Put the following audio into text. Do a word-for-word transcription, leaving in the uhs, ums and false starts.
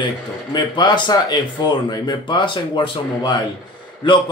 Me pasa en Fortnite, me pasa en Warzone Mobile. Loco.